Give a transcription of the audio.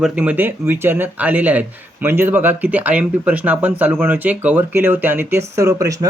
भरतीमध्ये विचारण्यात आलेले आहेत. म्हणजेच बघा, किती IMP प्रश्न आपण चालू करण्याचे कव्हर केले होते आणि ते सर्व प्रश्न.